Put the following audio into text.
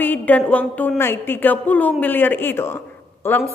Dan uang tunai 30 miliar itu langsung.